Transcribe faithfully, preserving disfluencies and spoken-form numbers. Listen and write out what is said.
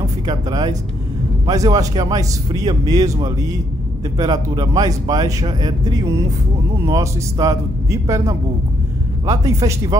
Não fica atrás, mas eu acho que a mais fria mesmo ali, temperatura mais baixa, é Triunfo, no nosso estado de Pernambuco. Lá tem festival.